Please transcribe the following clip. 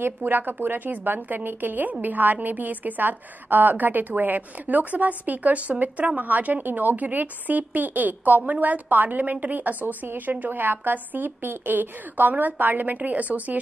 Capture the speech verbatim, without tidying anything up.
ये पूरा का पूरा चीज़ बंद करने के लिए बिहार ने भी इसके साथ घटित हुए हैं। Lok Sabha Speaker Sumitra Mahajan inaugurate C P A, Commonwealth Parliamentary Association जो है आपका C P A, Commonwealth Parliamentary Association.